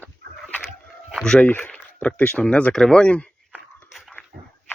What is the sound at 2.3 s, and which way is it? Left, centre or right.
Speech, centre.